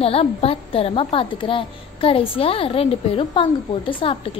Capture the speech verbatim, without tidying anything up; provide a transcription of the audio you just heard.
பத்திரமா பாத்துக்கிறேன். கடைசியா ரெண்டு பேரும் பங்கு போட்டு சாப்பிட்டுக்கலாம்.